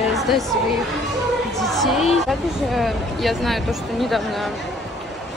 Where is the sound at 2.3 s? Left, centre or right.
Centre.